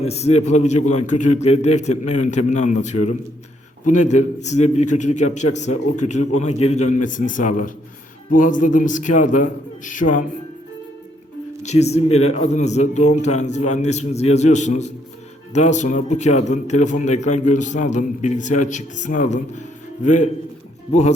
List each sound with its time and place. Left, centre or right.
0.0 s a man's voice: left
11.6 s a man's voice: left